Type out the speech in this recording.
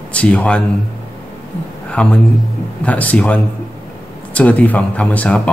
喜欢他喜欢这个地方，他们想要保。